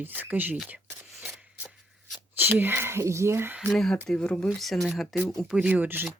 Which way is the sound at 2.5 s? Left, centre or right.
Right.